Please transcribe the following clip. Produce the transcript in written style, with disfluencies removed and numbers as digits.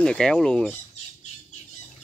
Rồi kéo luôn rồi.